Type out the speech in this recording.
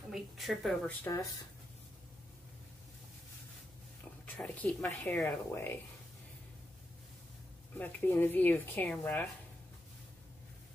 Let me trip over stuff. I'll try to keep my hair out of the way. I'm about to be in the view of camera.